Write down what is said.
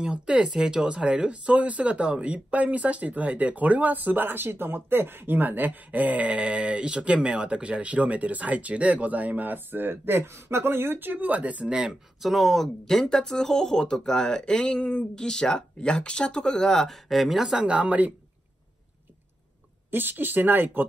によって成長される、そういう姿をいっぱい見させていただいて、これは素晴らしいと思って、今ね、一生懸命私は広めてる最中でございます。で、まあ、この YouTube はですね、その伝達方法とか演技者、役者とかが、皆さんがあんまり意識してないこ